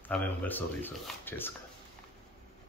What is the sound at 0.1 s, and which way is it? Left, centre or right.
Speech, centre.